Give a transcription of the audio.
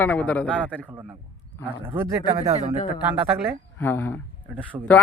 তাড়াতাড়ি। তাড়াতাড়ি খোলা লাগবো। আর রোদ্রের টাইমে দেওয়া যাবে না, একটু ঠান্ডা থাকলে হ্যাঁ হ্যাঁ এটা সুবিধা।